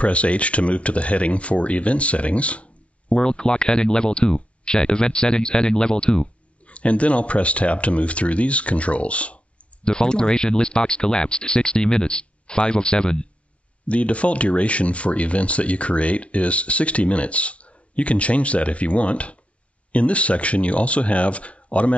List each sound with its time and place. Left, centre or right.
0.0 s speech: left
3.3 s speech: left
6.7 s speech: left
9.8 s speech: left
13.8 s speech: left